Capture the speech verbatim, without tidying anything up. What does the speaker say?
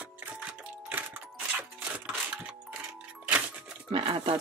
I'm gonna add that.